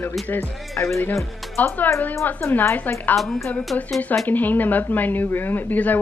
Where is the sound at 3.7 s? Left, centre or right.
Left.